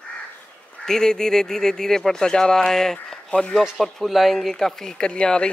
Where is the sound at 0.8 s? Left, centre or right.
Centre.